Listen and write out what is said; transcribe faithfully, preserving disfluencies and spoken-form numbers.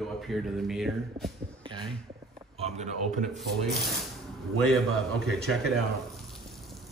Go up here to the meter, okay? I'm gonna open it fully, way above. Okay, check it out.